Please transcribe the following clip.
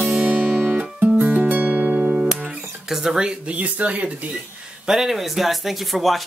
Because you still hear the D. But anyways, guys, thank you for watching.